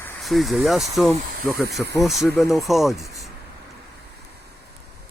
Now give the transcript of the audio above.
Przyjdzie jaszcząb, trochę przepłoszy, będą chodzić.